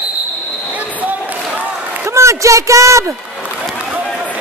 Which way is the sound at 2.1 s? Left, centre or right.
Right.